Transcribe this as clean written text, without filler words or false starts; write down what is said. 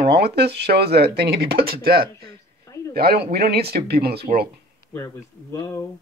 Wrong with this shows that they need to be put to death. We don't need stupid people in this world. Where it was low.